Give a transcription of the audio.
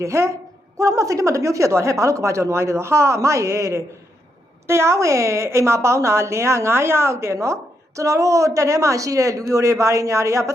ဟဲကိုတော့မစိတ်ထဲမှာတမျိုးဖြစ်သွားတယ်ဟဲ့ဘာလို့ကဘာကျော်နွားကြီးလဲဆိုဟာအမရဲ့တဲ့တရားဝင်အိမ်မှာပေါင်းတာလင်က9ယောက်တဲ့နော်ကျွန်တော်တို့တက်ထဲမှာရှိတဲ့လူမျိုးတွေဘာတွေညာတွေက။